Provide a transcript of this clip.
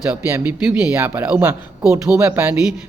ကျွန်တော်ပြန်ပြီးပြုပြင်ရပါတယ်။ဥပမာကိုထိုးမဲ့ပန်းဒီ